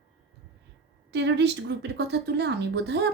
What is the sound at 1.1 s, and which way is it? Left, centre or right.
Speech, right.